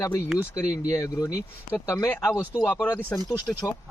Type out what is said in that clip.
આપણે યુઝ કરી ઇન્ડિયા એગ્રોની, તો તમે આ વસ્તુ વાપરવાથી સંતુષ્ટ છો?